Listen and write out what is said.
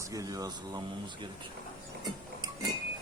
Geliyor, hazırlanmamız gerek.